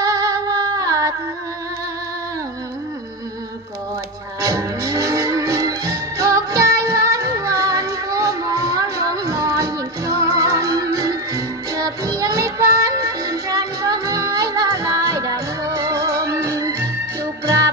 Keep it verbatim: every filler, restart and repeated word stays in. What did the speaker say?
ว่าเธอ กอดฉัน ตกใจหวันวันโทหมอลงนอนยิ่งตรม เจอเพียงในฝันตื่นรันก็หายละลายดังลม สุกราบ